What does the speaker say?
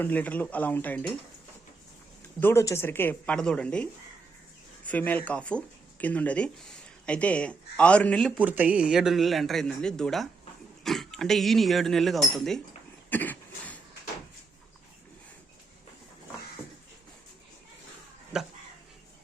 2 లీటర్లు అలా ఉంటాయండి. దూడ వచ్చేసరికి పడదూడండి, ఫిమేల్ కాఫ్ కింద ఉండేది. అయితే 6 నెలలు పూర్తయి 7 నెలలు ఎంటర్ అయిందండి దూడ. అంటే ఈయన 7 నెలలుగా అవుతుంది.